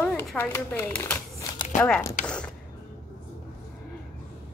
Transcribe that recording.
I'm gonna try your base. Okay.